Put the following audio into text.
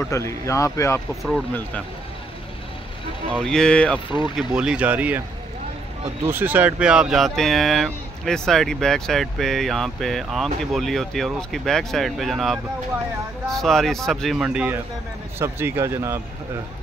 Totally यहाँ पे आपको फ्रूट मिलता है और ये अब फ्रूट की बोली जारी है। और दूसरी साइड पे आप जाते हैं, इस साइड की बैक साइड पे यहाँ पे आम की बोली होती है और उसकी बैक साइड पे जनाब सारी सब्ज़ी मंडी है, सब्ज़ी का जनाब।